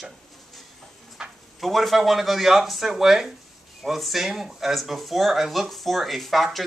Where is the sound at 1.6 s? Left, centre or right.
Centre.